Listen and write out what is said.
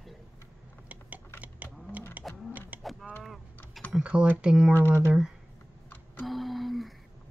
I'm collecting more leather.